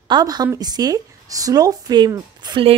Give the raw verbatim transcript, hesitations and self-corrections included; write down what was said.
अब हम इसे slow flame flame.